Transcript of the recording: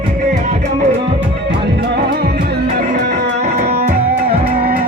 ఆగమురో అన్నో మల్లన్న.